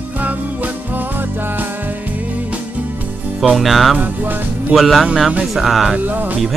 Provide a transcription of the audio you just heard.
ฟองน้ำควรล้างน้ำให้สะอาดบีบให้